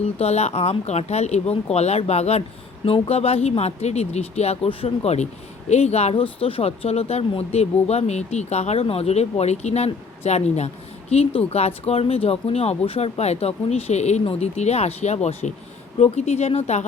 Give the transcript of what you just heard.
ফুলতলা আম, কাঁঠাল এবং কলার বাগান নৌকাবাহী মাত্রেরই দৃষ্টি আকর্ষণ করে। এই গার্হস্থ্য সচ্ছলতার মধ্যে বোবা মেয়েটি কাহারও নজরে পড়ে কি না জানি না, কিন্তু কাজকর্মে যখনই অবসর পায় তখনই সে এই নদীতীরে আসিয়া বসে। প্রকৃতি যেন তাহার।